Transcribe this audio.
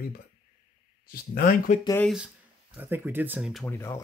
But just 9 quick days. I think we did send him $20.